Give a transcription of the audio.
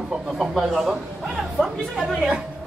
Fanm nan, fanm pa ladan? Fanm ki sa ye?